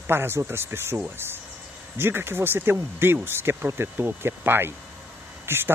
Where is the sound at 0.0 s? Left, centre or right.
Right.